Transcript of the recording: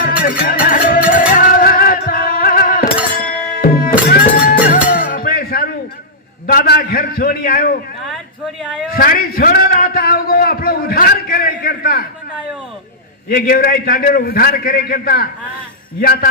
आपणे सारू दादा घर छोड़ी आयो। घर छोड़ी आयो। सारी छोड़न आता आवगो, आपणो उद्धार करे करता। बंदायो। ये गेवराई तांडेरो उद्धार करे करता। हा। या।